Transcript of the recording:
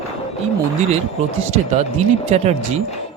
এই মন্দিরের প্রতিষ্ঠাতা দিলীপ চ্যাটার্জি।